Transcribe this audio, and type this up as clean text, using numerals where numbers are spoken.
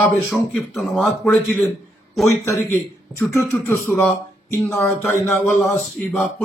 সংক্ষিপ্ত নামাজ পড়েছিলেন, ওই তারিখে ছোট ছোট সূরা ইন্না আতাইনা ওয়াল আসরি বা।